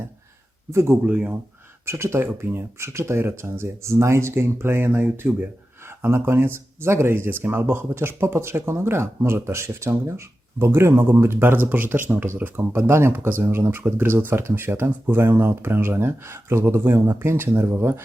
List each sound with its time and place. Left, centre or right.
0.7 s speech: right
1.0 s speech: centre
1.9 s speech: right